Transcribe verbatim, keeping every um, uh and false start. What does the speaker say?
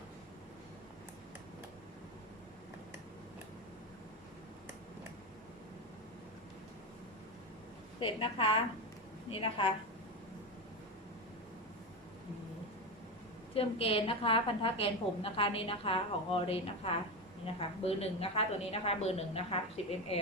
เสร็จนะคะ นี่นะคะ เชื่อมแกนนะคะ พันธะแกนผมนะคะนี่นะคะ ของออเรนนะคะนี่นะคะ เบอร์หนึ่งนะคะ ตัวนี้นะคะ เบอร์หนึ่งนะคะสิบมิลลิลิตร.